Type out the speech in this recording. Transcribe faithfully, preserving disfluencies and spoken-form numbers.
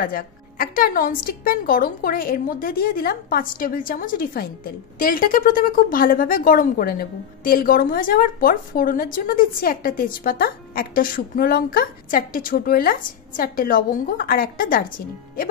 যাক। একটা nonstick pan গরম করে এর মধ্যে দিয়ে দিলাম পাঁচ টেবিল চামচ রিফাইন তেল। তেলটাকে প্রথমে খুব ভালোভাবে গরম করে নেব। তেল গরম হয়ে যাওয়ার পর ফোড়নের জন্য দিচ্ছি একটা তেজপাতা, একটা শুকনো লঙ্কা, চারটে ছোট এলাচ, চারটে লবঙ্গ আর একটা দারচিনি। এবার।